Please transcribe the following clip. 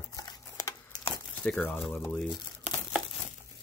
Sticker auto, I believe.